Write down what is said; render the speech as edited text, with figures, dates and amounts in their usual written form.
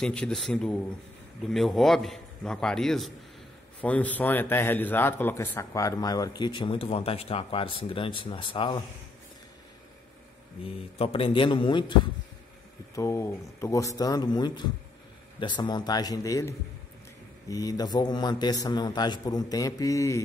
Sentido assim do meu hobby, no aquarismo, foi um sonho até realizado, colocar esse aquário maior aqui. Eu tinha muita vontade de ter um aquário assim grande assim na sala. E tô aprendendo muito, e tô gostando muito dessa montagem dele. E ainda vou manter essa montagem por um tempo e